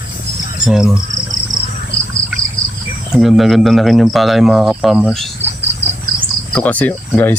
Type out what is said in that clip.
Ayan o. Ganda-ganda na rin yung palay, mga ka-farmers. Ito kasi guys.